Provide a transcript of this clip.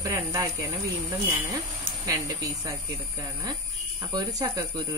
രണ്ടാക്കിയാണ്, വീണ്ടും ഞാൻ 2 പീസാക്കി എടുക്കുകയാണ്. അപ്പോൾ ഒരു ചക്കക്കുരു.